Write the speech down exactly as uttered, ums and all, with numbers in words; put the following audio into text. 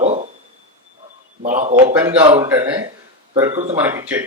మనం ఓపెన్గా ఉంటేనే ప్రకృతి మనకి ఇచ్చే.